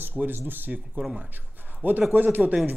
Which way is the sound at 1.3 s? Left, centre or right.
Right.